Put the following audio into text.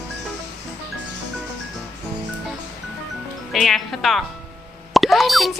เป็นไงข้าวตอก เฮ้ยเป็น